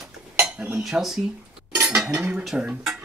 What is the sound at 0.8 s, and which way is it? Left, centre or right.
Speech, centre.